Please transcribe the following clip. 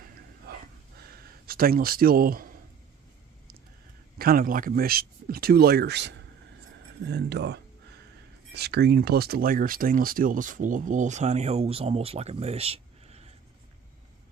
Stainless steel, kind of like a mesh, two layers, and screen plus the layer of stainless steel that's full of little tiny holes, almost like a mesh.